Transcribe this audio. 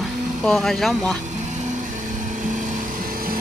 Ua zaub mov.